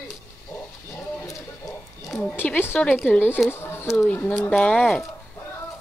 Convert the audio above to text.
TV 소리 들리실 수 있는데.